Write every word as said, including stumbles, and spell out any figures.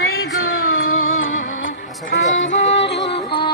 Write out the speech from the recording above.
আশা করি আপনাদের ভালো লাগবে।